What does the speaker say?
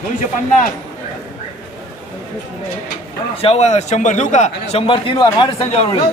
250. 100 देऊ का? 100 तीन वार मारे संजय.